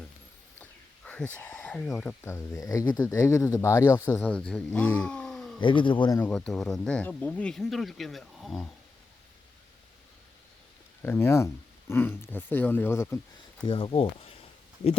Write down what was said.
그게 제일 어렵다. 그게. 애기들도 말이 없어서 이 애기들 보내는 것도 그런데. 나 몸이 힘들어 죽겠네. 그러면 됐어. 오늘 여기서 끝, 하고.